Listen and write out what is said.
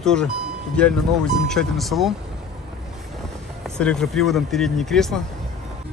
Тоже идеально новый замечательный салон с электроприводом, передние кресла.